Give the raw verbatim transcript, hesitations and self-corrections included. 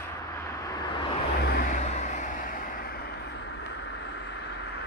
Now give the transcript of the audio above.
(no speech)